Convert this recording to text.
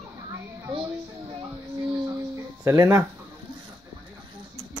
Selena.